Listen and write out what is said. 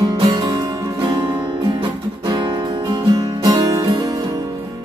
(no speech)